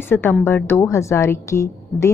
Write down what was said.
सितंबर 2021 दिन।